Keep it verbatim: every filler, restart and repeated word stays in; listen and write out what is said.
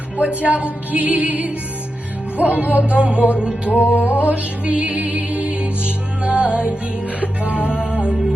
Потяв укіс голодомору, тож вічна їм пам'ять.